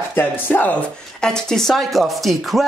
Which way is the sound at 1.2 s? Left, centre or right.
Centre.